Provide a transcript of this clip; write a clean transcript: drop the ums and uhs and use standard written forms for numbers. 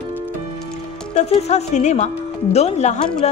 तसेच हा सिनेमा दोन लहान मुलां.